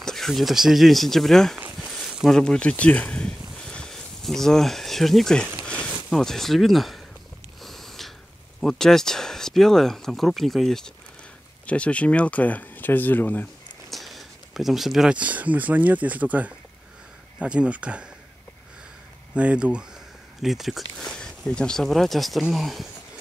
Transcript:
Так что где-то в середине сентября можно будет идти за черникой. Ну вот, если видно, вот часть спелая, там крупненькая есть, часть очень мелкая, часть зеленая. Поэтому собирать смысла нет, если только так немножко на еду литрик детям собрать, а остальное.